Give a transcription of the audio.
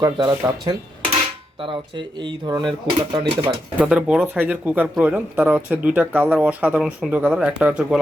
যারা চাচ্ছেন তারা হচ্ছে এই ধরনের কুকারটা নিতে পারে। যাদের বড় সাইজের কুকার প্রয়োজন তারা হচ্ছে দুইটা কালার অসাধারণ সুন্দর কালার, একটা হচ্ছে।